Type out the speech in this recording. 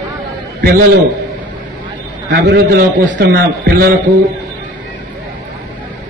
పిల్లలు అభివృద్ధిలోకి వస్తున్న పిల్లలకు.